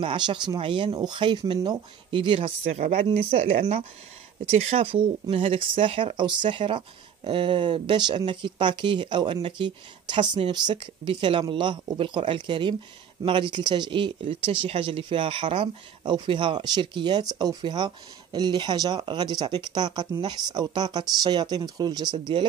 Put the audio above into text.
مع شخص معين وخايف منه يدير هالصيغه. بعض النساء لأن تيخافوا من هذاك الساحر أو الساحرة، باش انك تطاكيه أو انك تحصني نفسك بكلام الله وبالقران الكريم، ما غادي تلتجئي لحتى شي حاجة اللي فيها حرام أو فيها شركيات أو فيها اللي حاجة غادي تعطيك طاقة النحس أو طاقة الشياطين يدخلوا للجسد ديالك.